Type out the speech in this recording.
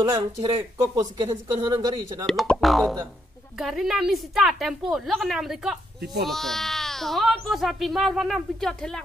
Lang chere kok po second hand, second hand gari chenam lok pu ta. Gari nam mi sita tempo lok nam ri ko. Pipo lo ko. Ko po sa pi mar nam pichot thelak.